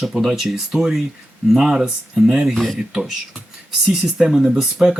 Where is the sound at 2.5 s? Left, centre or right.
Centre.